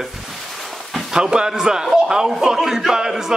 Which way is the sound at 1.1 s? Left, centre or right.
Centre.